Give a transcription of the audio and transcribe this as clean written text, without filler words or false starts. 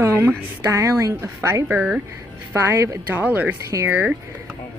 Home styling fiber, $5 here.